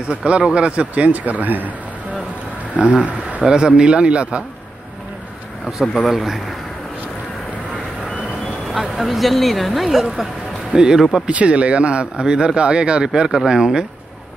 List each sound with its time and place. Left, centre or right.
0.1 s speech: right
2.8 s speech: right
3.4 s speech: right
6.0 s speech: centre
8.7 s speech: centre
10.7 s speech: centre
11.2 s speech: right
13.1 s speech: centre